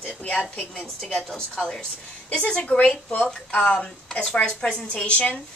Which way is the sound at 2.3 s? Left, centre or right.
Left.